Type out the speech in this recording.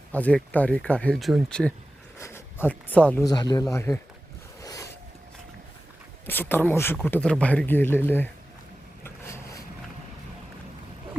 आज 1 तारीख आहे जूनची. आज चालू झालेलं आहे. सुतार मावशी कुठं तर बाहेर गेलेले आहे.